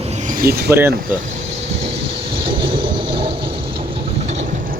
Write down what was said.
इथपर्यंत.